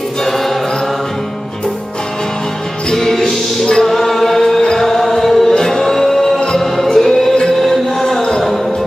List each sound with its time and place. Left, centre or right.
2.9 s music: centre
4.7 s chant: centre
5.6 s music: centre